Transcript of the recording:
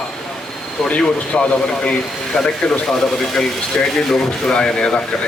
തൊടിയൂർ ഉസ്താദ് അവർകൾ, കടക്കൽ ഉസ്താദ് അവർകൾ, സ്റ്റേജിൽ ഉപസ്ഥിതരായ നേതാക്കളെ.